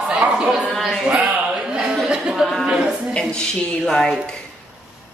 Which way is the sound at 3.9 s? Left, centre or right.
Centre.